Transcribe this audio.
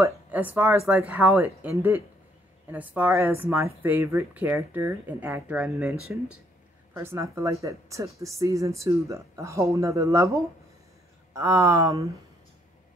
But as far as like how it ended, and as far as my favorite character and actor I mentioned, person I feel like that took the season to a whole nother level.